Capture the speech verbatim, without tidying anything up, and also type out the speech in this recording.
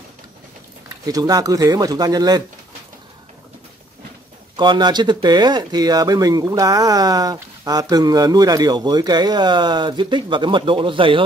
Thì chúng ta cứ thế mà chúng ta nhân lên. Còn à, trên thực tế thì à, bên mình cũng đã à, từng nuôi đà điểu với cái à, diện tích và cái mật độ nó dày hơn.